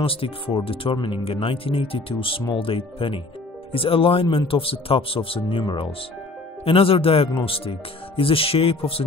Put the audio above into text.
Diagnostic for determining a 1982 small date penny is alignment of the tops of the numerals. Another diagnostic is the shape of the